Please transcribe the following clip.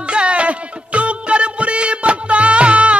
आगे क्यों कर बुरी बता।